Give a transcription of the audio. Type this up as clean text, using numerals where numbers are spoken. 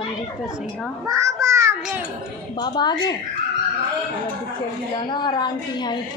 मंदिर पे से। हाँ बाबा आ गए, बाबा आ गए। लड्डू खिलाना और आंटी यहाँ।